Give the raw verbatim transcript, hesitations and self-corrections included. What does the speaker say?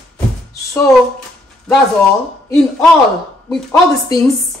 So that's all. In all, with all these things.